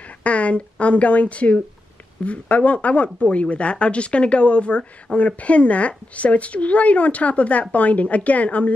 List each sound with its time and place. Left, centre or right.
0.2 s a woman's voice: left